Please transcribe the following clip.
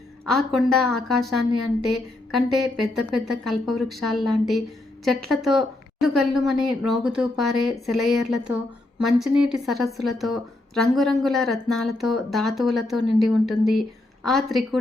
ఆ కొండ ఆకాశాన్ని అంటే కంటే పెద్ద పెద్ద కల్పవృక్షాల్లాంటి చెట్లతో, గల్లుమని మ్రోగుతూ పారే సెలయేర్లతో, మంచినీటి సరస్సులతో, రంగురంగుల రత్నాలతో, ధాతువులతో నిండి ఉంటుంది. ఆ త్రికూట.